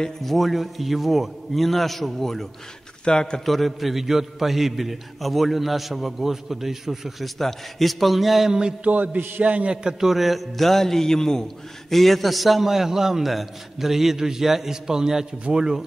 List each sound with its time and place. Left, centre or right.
0.2 s a man's voice: centre
3.1 s a man's voice: centre
3.4 s a man's voice: centre
7.3 s a man's voice: centre
8.5 s mantra: centre
8.8 s music: right
9.8 s a man's voice: centre
11.9 s a man's voice: centre